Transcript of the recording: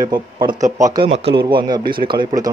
படத்தை பார்க்க மக்கள் வருவாங்க அப்படின்னு சொல்லி கலைப்புலி.